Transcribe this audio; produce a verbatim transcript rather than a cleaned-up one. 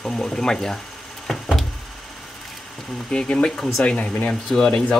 Có mỗi cái mạch nhỉ, cái cái mic không dây này bên em chưa đánh dấu.